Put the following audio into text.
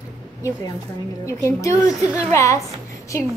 You can do it to the rest. She.